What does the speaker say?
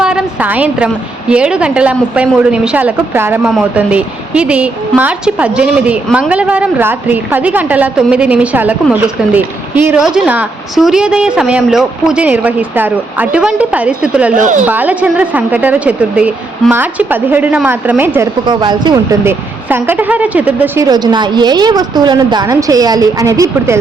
వారం సాయంత్రం 7:33 ప్రారంభమవుతుంది. ఇది మార్చి 18 మంగళవారం రాత్రి 10:09 ముగుస్తుంది. ఈ రోజున సూర్యోదయ సమయంలో పూజ నిర్వహిస్తారు. అటువంటి పరిస్థితులలో బాలచంద్ర సంకటహర చతుర్థి మార్చి 17న మాత్రమే జరుపుకోవాల్సి ఉంటుంది. సంకటహర చతుర్దశి రోజున ఏ ఏ వస్తువులను దానం చేయాలి అనేది ఇప్పుడు.